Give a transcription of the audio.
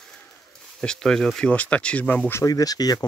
Esto es el Phyllostachys bambusoides, que ya